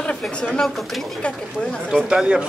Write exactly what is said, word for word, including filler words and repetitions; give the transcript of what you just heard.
Reflexión autocrítica que pueden hacer. Total y absoluta.